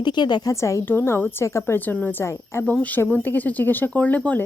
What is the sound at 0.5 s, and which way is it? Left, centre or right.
Speech, left.